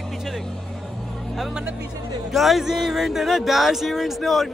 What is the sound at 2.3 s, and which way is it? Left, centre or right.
Speech, centre.